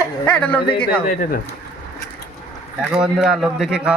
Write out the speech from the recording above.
এটা লোভ দেখে খাও। দেখো বন্ধুরা, লোভ দেখে খাও।